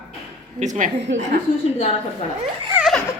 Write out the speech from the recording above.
తీసుకోమే. చూసింది.